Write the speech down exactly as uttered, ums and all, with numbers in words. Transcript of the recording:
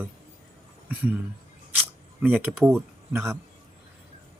อื้อหือ ไม่อยากจะพูดนะครับ